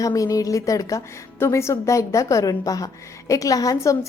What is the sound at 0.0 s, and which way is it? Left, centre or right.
A woman's voice, left.